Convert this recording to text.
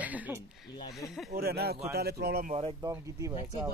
ओरे होइन, खुट्टाले प्रब्लम भएर एकदम गिटी भएछ।